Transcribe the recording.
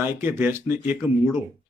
ગાય કે ભેંસને એક મૂળો.